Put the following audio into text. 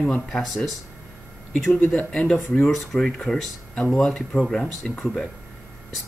Passes, it will be the end of rewards credit cards and loyalty programs in Quebec.